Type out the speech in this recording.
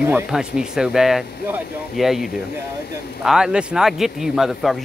You want to punch me so bad? No, I don't. Yeah, you do. No, it doesn't. Listen, I get to you motherfuckers.